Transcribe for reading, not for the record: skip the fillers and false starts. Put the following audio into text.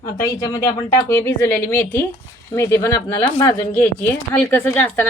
आता हिच्यामध्ये आपण टाकूया भिजवलेली मेथी. मेथी पण आपल्याला भाजून घ्यायची आहे, हलकंसं, जास्त.